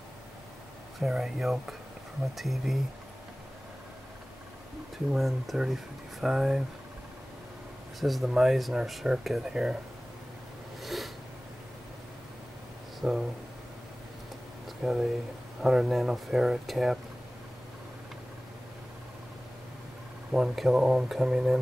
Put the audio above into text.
Ferrite yoke from a TV. 2N3055. This is the Meissner circuit here. So it's got a 100 nanofarad cap, 1 kilo ohm coming in.